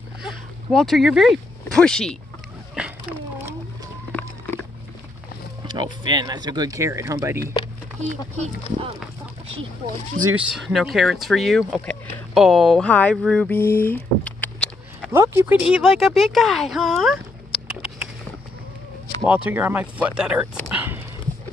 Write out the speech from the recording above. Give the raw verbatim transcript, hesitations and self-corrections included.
Walter, you're very pushy. Oh, Finn, that's a good carrot, huh, buddy? He, he, um, she Zeus, no carrots for you? Okay. Oh, hi, Ruby. Look, you could eat like a big guy, huh? Walter, you're on my foot. That hurts.